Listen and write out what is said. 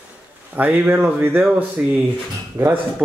Ahí ven los videos y gracias por